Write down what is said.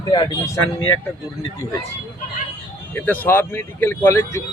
Admission নিয়ে একটা দুর্নীতি হয়েছে, এতে সব মেডিকেল কলেজ যুক্ত।